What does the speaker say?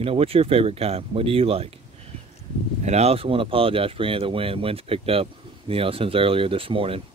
What's your favorite kind? What do you like? And I also want to apologize for any of the wind. Wind's picked up, since earlier this morning.